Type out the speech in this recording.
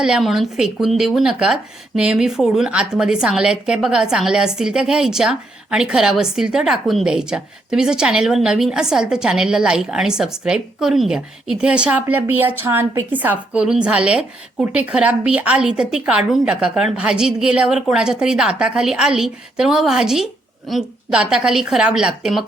झाल्या म्हणून फेकून देऊ नका. नेहमी फोडून आतमध्ये चांगल्या आहेत काय बघा, चांगल्या असतील त्या घ्यायच्या आणि खराब असतील तर टाकून द्यायच्या. तुम्ही जर चॅनेलवर नवीन असाल तर चॅनेलला लाईक आणि सबस्क्राईब करून घ्या. इथे अशा आपल्या बिया छानपैकी साफ करून झाल्या आहेत. कुठे खराब बी आली तर ती काढून टाका, कारण भाजीत गेल्यावर कोणाच्या तरी दाताखाली आली तर मग भाजी दाताखाली खराब लागते. मग.